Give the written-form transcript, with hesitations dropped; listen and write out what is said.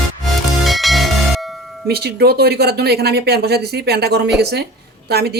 মিষ্টির ডো তৈরি করার জন্য এখানে আমি প্যান বসাই দিছি, প্যানটা গরম হয়ে গেছে। তো আমি দিয়ে